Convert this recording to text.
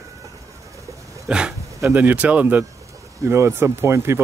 And then you tell them that, you know, at some point people